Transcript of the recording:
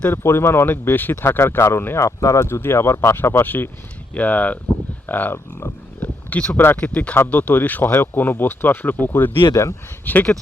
পরিমাণ অনেক বেশি থাকার কারণে আপনারা যদি আবার পাশাপাশি কিছু প্রাকৃতিক খাদ্য তৈরি সহায়ক কোনো বস্তু আসলে পুকুরে দিয়ে দেন, সেক্ষেত্রে।